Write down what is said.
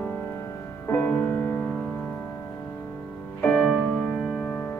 (no speech)